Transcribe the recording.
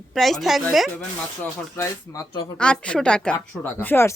Price থাকবে মাত্র offer price, মাত্র অফার 800 টাকা। 800 টাকা।